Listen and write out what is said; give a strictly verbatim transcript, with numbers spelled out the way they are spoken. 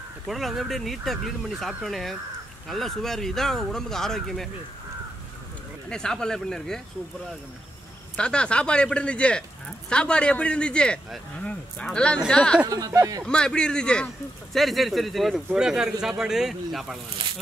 குடலை வந்து அப்படியே நீட்டாக க்ளீன் பண்ணி சாப்பிட்டோன்னே நல்லா சுவையாக இருக்குது. இதான் உடம்புக்கு ஆரோக்கியமே. அண்ணே சாப்பாடுலாம் எப்படி இருக்கு? சூப்பராக இருக்குண்ணே. தாத்தா சாப்பாடு எப்படி இருந்துச்சு? சாப்பாடு எப்படி இருந்துச்சு? நல்லா இருந்துச்சா? அம்மா எப்படி இருந்துச்சு? சரி சரி சரி சரி. இருக்கு சாப்பாடு. சாப்பாடு.